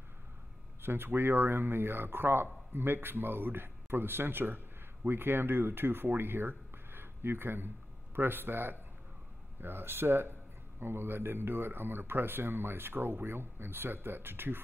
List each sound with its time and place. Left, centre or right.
0.8 s speech: right